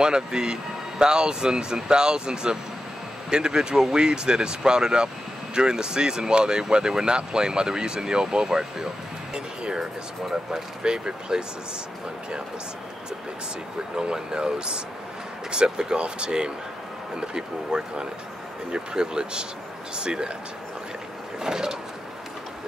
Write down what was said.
One of the thousands and thousands of individual weeds that had sprouted up during the season while they were not playing, while they were using the old Bovard field. In here is one of my favorite places on campus. It's a big secret no one knows except the golf team and the people who work on it. And you're privileged to see that. Okay, here we go.